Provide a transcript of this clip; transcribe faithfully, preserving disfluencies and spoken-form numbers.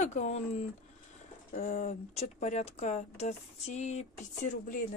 Он э, что-то порядка двадцати пяти рублей.